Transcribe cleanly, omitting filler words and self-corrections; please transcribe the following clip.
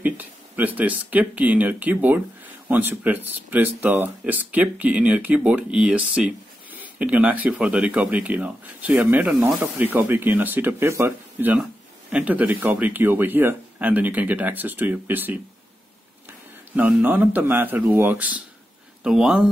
Press the escape key in your keyboard. Once you press the escape key in your keyboard, ESC, it can ask you for the recovery key now. So you have made a note of recovery key in a sheet of paper. You're gonna enter the recovery key over here, and then you can get access to your PC. Now none of the method works. The one